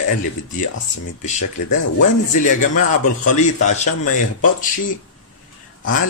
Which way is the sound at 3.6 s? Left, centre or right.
Centre.